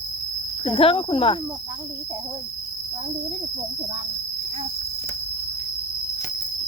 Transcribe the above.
ขึ้นเทิงคุณบ่ หมกดังดีแต่เฮ้ย ดังดีได้ไปปรุงใส่มัน เอา